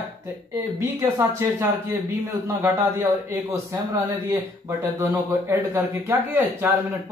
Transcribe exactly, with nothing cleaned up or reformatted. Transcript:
तो A B के साथ छेड़छाड़ किए, बी में उतना घटा दिया और ए को सेम रहने दिए, बट दोनों को ऐड करके क्या किए, चार मिनट।